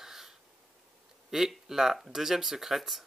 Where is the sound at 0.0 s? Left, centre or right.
Centre.